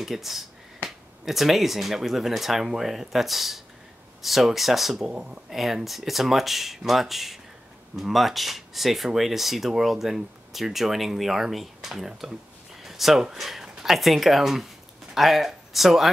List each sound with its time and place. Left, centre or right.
0.0 s speech: centre
5.1 s speech: right
5.5 s speech: centre